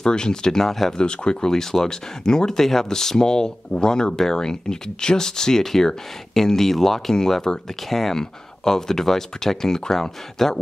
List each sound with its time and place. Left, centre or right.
0.0 s speech: centre
0.9 s speech: left